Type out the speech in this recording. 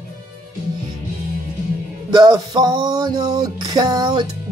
The final count.